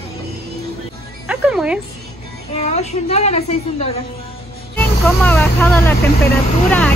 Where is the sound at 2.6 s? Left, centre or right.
Left.